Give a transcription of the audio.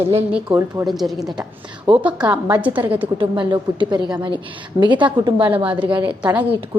చెల్లెల్ని కోల్పోవడం జరిగిందట. ఓ పక్క మధ్యతరగతి కుటుంబంలో పుట్టి పెరిగామని, మిగతా కుటుంబాల మాదిరిగానే తన